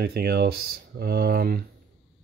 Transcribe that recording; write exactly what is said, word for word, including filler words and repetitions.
Anything else? Um,